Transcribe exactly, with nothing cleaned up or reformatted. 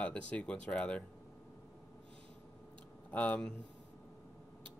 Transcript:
Uh, the sequence rather. Um,